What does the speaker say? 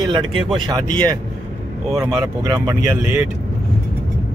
लड़के को शादी है और हमारा प्रोग्राम बन गया लेट।